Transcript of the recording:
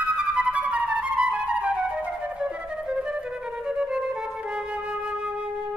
(no speech)